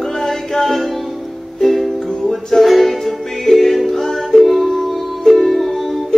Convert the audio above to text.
ไกลกัน กลัวใจจะเปลี่ยนผัน